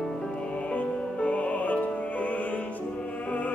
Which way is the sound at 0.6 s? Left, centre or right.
Left.